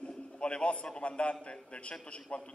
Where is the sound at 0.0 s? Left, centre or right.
Left.